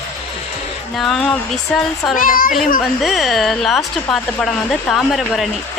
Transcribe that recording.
நான் விஷால் சாரோட ஃபிலிம் வந்து லாஸ்ட்டு பார்த்த படம் வந்து தாமிரபரணி.